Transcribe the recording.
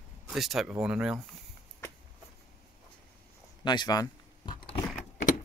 This type of awning rail. Nice van.